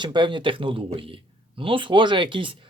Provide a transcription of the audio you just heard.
певні технології. Ну, схоже, якісь.